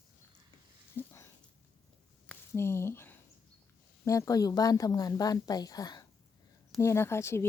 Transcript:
นี่ แม่ก็อยู่บ้านทำงานบ้านไปค่ะ นี่นะคะชีวิต